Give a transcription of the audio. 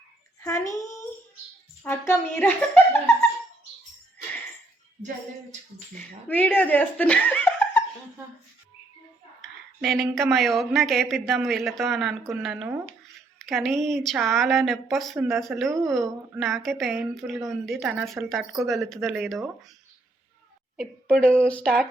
Honey అక్క, మీరా? Video చేస్తున్నా నేను. ఇంకా మా యోగ్నాకి వేపిద్దాం వీళ్ళతో అని అనుకున్నాను, కానీ చాలా నొప్పి వస్తుంది అసలు. నాకే పెయిన్ఫుల్గా ఉంది, తను అసలు తట్టుకోగలుగుతుందో లేదో. ఇప్పుడు స్టార్ట్.